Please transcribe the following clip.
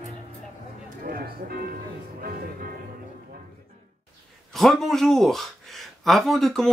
Rebonjour. Avant de commencer